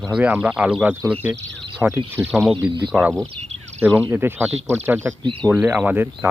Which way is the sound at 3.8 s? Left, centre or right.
Right.